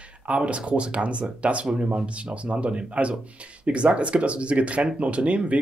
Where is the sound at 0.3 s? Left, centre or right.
Right.